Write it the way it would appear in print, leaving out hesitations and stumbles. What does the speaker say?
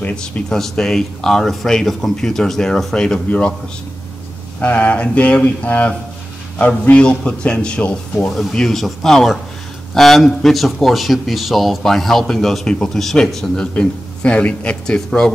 Switch because they are afraid of computers, they're afraid of bureaucracy. And there we have a real potential for abuse of power, which of course should be solved by helping those people to switch. And there's been fairly active progress.